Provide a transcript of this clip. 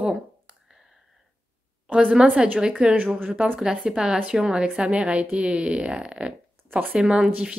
Heureusement, ça a duré qu'un jour. Je pense que la séparation avec sa mère a été forcément difficile.